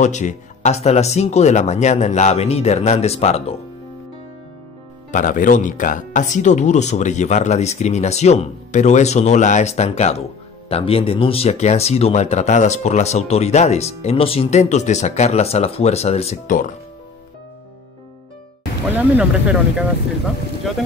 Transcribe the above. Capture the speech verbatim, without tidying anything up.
Noche hasta las cinco de la mañana en la avenida Hernández Pardo. Para Verónica ha sido duro sobrellevar la discriminación, pero eso no la ha estancado. También denuncia que han sido maltratadas por las autoridades en los intentos de sacarlas a la fuerza del sector. Hola, mi nombre es Verónica da Silva. Yo tengo